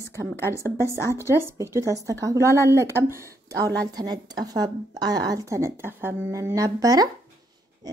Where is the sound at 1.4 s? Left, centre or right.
Centre.